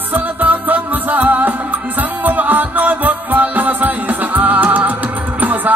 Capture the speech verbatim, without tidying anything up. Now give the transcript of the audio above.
สารตามธรรมศาสตร์สังคมอาจน้อยบทบาทแล้วใส่สะอาด